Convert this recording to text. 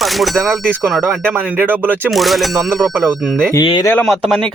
13 దినాలు తీసుకున్నాడు. అంటే మన ఇండియా డబ్బులు వచ్చి 3800 రూపాయలు అవుతుంది. ఈ ఏరియాలో మొత్తం అన్ని.